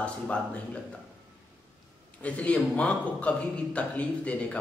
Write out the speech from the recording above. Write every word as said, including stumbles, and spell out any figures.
आशीर्वाद नहीं लगता। इसलिए माँ को कभी भी तकलीफ देने का।